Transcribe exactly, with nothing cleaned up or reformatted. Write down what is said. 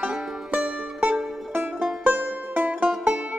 (no speech)